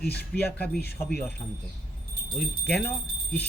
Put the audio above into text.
স্পৃহা কামী সবই অশান্ত। ওই কেন?